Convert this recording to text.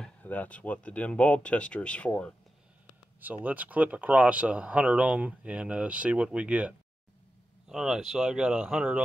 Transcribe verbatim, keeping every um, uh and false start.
That's what the dim bulb tester is for. So let's clip across a hundred ohm and uh, see what we get. Alright, so I've got a hundred